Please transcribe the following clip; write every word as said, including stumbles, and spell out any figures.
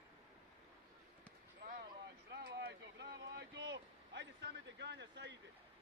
Bravo, Ajdo, bravo, Ajdo, bravo, Ajdo! Ajde, Samede, ganja, sad ide.